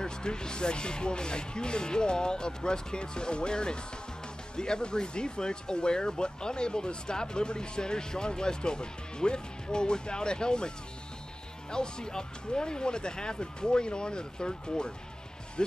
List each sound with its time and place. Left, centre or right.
0.0 s speech: left
11.7 s speech: left